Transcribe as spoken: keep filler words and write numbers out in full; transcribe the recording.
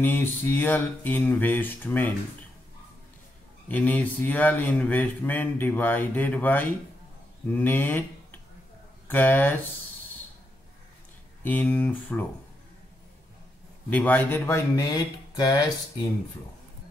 Initial investment initial investment divided by net cash inflow divided by net cash inflow.